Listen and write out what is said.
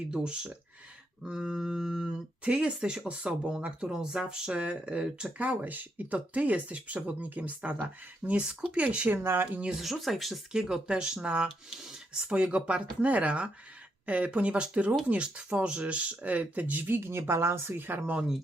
Duszy. Ty jesteś osobą, na którą zawsze czekałeś i to ty jesteś przewodnikiem stada. Nie skupiaj się na i nie zrzucaj wszystkiego też na swojego partnera, ponieważ ty również tworzysz tę dźwignię balansu i harmonii.